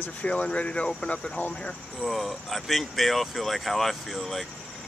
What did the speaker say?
Are feeling ready to open up at home here? Well, I think they all feel like how I feel. Like,